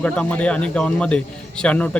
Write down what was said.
गटामध्ये अनेक गावांमध्ये 96%